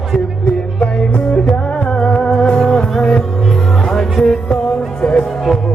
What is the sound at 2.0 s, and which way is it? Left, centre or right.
Music, left.